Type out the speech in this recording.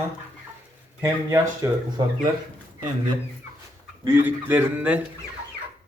Hem yaşça ufaklar hem de büyüdüklerinde.